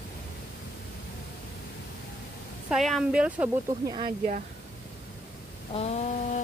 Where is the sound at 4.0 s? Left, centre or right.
Right.